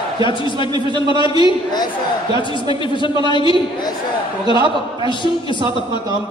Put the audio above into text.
क्या चीज मैग्निफिसेंट बनाएगी? क्या चीज मैग्निफिसेंट बनाएगी? तो अगर आप पैशन के साथ अपना काम।